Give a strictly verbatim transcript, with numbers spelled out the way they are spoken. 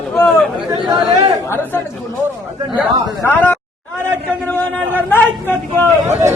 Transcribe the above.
నారా చంద్రబాబు నాయుడు గారి నాయకత్వం.